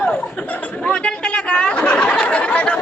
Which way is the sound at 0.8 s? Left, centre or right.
Left.